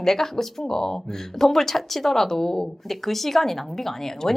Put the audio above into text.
내가 하고 싶은 거 덤블 치더라도 근데 그 시간이 낭비가 아니에요.